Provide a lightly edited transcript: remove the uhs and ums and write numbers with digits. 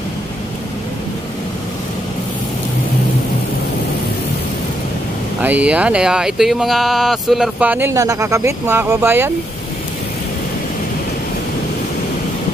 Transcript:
Ayan, ito yung mga solar panel na nakakabit mga kababayan.